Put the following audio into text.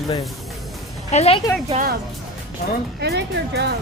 I like your job. Huh? I like your job.